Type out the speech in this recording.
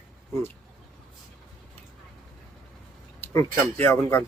จ้ำแจ่วเพิ่นก่อน